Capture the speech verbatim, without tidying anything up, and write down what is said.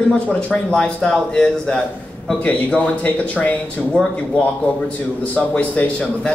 Much what a train lifestyle is that, okay, you go and take a train to work, you walk over to the subway station, the